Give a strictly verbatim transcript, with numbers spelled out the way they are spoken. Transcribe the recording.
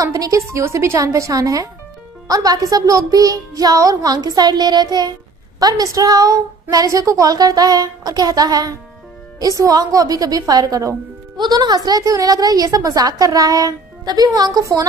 Company के सी ई ओ से भी जान पहचान है। और बाकी सब लोग भी याओ और हुआंग की साइड ले रहे थे। पर mister how manager को कॉल करता है और कहता है, इस हुआंग को अभी कभी फायर करो। वो दोनों हंस रहे थे, उन्हें लग रहा है ये सब मजाक कर रहा है। तभी हुआंग को फोन।